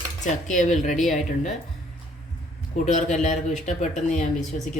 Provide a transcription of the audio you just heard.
ചക്കയവിയൽ ready ആയിട്ടുണ്ട്. കൂട്ടുകാർക്കെല്ലാവർക്കും ഇഷ്ടപ്പെട്ടെന്ന് ഞാൻ വിശ്വസിക്കുന്നു.